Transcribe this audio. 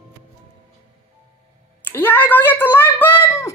Y'all ain't gonna hit the like button?